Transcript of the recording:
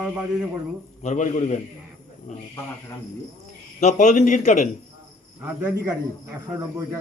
বাড়ি করবো। ঘর বাড়ি করবেন না? প্রতিদিন টিকিট কাটেন? আর ডেলি গাড়ি 190 টাকা।